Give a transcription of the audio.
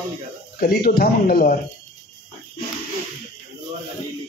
कल ही तो था मंगलवार।